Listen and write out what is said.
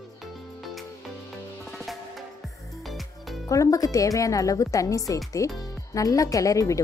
குழம்புக்கு தேவையான அளவு தண்ணி சேர்த்து நல்லா கிளறி விடுவோம்.